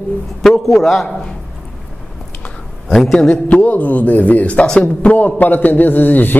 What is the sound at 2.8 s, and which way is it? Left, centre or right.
Speech, centre.